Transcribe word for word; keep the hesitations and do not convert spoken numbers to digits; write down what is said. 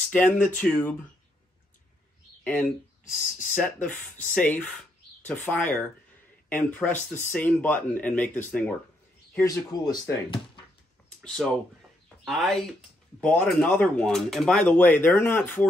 Extend the tube and set the safe to fire and press the same button and make this thing work. Here's the coolest thing. So I bought another one, and by the way, they're not four.